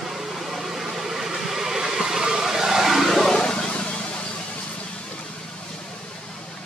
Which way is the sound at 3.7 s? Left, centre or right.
Left.